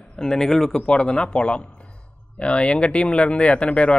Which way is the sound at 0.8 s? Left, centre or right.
Left.